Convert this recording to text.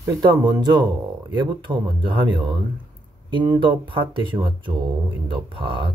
일단 먼저 얘부터 먼저 하면 in the pot 대신 왔죠. In the pot.